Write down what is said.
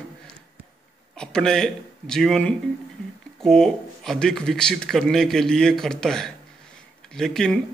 अपने जीवन को अधिक विकसित करने के लिए करता है, लेकिन।